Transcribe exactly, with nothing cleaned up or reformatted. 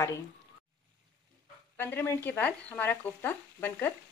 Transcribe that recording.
रही हूँ। पंद्रह मिनट के बाद हमारा कोफ्ता बनकर।